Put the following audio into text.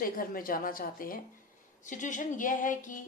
घर में जाना चाहते हैं। सिचुएशन यह है कि।